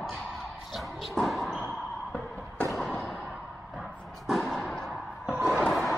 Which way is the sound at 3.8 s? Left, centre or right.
Centre.